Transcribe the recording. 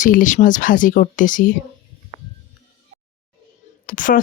ইলিশ মাছ ভাজি করতেছি।